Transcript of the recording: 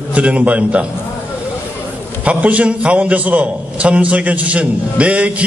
드리는 바입니다. 바쁘신 가운데서도 참석해 주신 내.